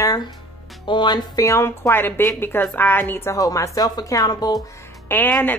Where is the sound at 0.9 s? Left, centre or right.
Left.